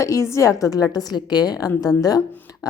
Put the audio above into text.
Easy ಆಗ್ತದೆ ಲಟ್ಟಿಸ್ಲಿಕ್ಕೆ ಅಂತಂದು.